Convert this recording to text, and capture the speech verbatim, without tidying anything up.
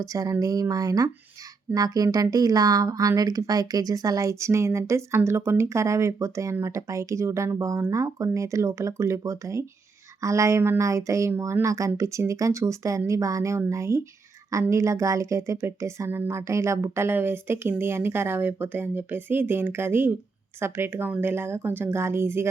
వచ్చారండి మా ఆయన. నాకేంటంటే ఇలా హండ్రెడ్కి ఫైవ్ కేజెస్ అలా ఇచ్చిన ఏంటంటే అందులో కొన్ని ఖరాబ్ అయిపోతాయి అన్నమాట. పైకి చూడడానికి బాగున్నా కొన్ని అయితే లోపల కుళ్ళిపోతాయి. అలా ఏమన్నా అవుతాయేమో అని నాకు అనిపించింది. కానీ చూస్తే అన్నీ బాగానే ఉన్నాయి. అన్నీ ఇలా గాలికైతే పెట్టేశాను అనమాట. ఇలా బుట్టలో వేస్తే కింది అన్నీ ఖరాబ్ అయిపోతాయి అని చెప్పేసి దేనికి అది సపరేట్గా ఉండేలాగా కొంచెం గాలి ఈజీగా.